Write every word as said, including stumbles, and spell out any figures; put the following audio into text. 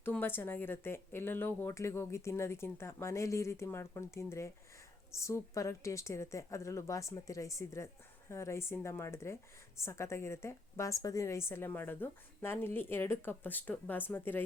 ತುಂಬ ಚೆನ್ನಾಗಿರುತ್ತೆ. ಎಲ್ಲೆಲ್ಲೋ ಹೋಟ್ಲಿಗೆ ಹೋಗಿ ತಿನ್ನೋದಕ್ಕಿಂತ ಮನೇಲಿ ಈ ರೀತಿ ಮಾಡ್ಕೊಂಡು ತಿಂದರೆ ಸೂಪರಾಗಿ ಟೇಸ್ಟ್ ಇರುತ್ತೆ. ಅದರಲ್ಲೂ ಬಾಸ್ಮತಿ ರೈಸ್ ಇದ್ದರೆ, ರೈಸಿಂದ ಮಾಡಿದ್ರೆ ಸಖತ್ತಾಗಿರುತ್ತೆ. ಬಾಸ್ಮತಿ ರೈಸಲ್ಲೇ ಮಾಡೋದು. ನಾನಿಲ್ಲಿ ಎರಡು ಕಪ್ಪಷ್ಟು ಬಾಸ್ಮತಿ ರೈಸ್.